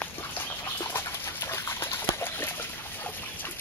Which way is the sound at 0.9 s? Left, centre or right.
Left.